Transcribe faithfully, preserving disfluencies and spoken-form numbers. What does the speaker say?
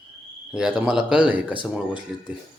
हे आता मला कळलं हे कशामुळे बसलेत ते.